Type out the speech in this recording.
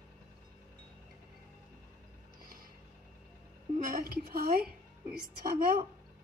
Murky Pie with his tongue out.